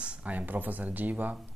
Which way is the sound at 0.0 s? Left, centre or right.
Right.